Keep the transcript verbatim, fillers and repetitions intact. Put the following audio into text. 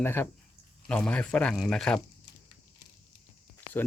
นะครับ หน่อไม้ฝรั่งนะครับ ส่วน